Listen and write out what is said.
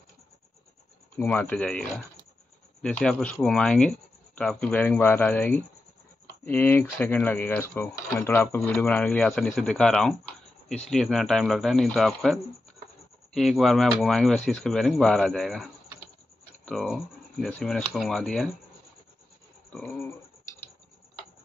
घुमाते जाइएगा। जैसे आप इसको घुमाएंगे तो आपकी बेयरिंग बाहर आ जाएगी। एक सेकंड लगेगा इसको, मैं थोड़ा आपको वीडियो बनाने के लिए आसानी से दिखा रहा हूँ इसलिए इतना टाइम लग रहा है, नहीं तो आपका एक बार में आप घुमाएंगे वैसे इसका बेयरिंग बाहर आ जाएगा। तो जैसे मैंने इसको घुमा दिया है तो।